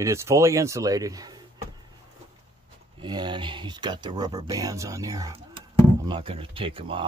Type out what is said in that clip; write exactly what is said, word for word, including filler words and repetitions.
It is fully insulated, and he's got the rubber bands on there. I'm not gonna take them off.